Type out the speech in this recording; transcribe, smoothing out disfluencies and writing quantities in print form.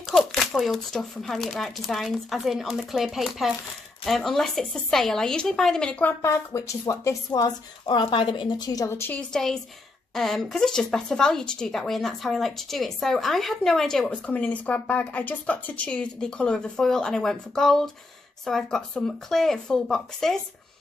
Pick up the foiled stuff from Harriet Wright Designs, as in on the clear paper, unless it's a sale. I usually buy them in a grab bag, which is what this was, or I'll buy them in the $2 Tuesdays, because it's just better value to do that way, and that's how I like to do it. So I had no idea what was coming in this grab bag. I just got to choose the colour of the foil and I went for gold. So I've got some clear full boxes.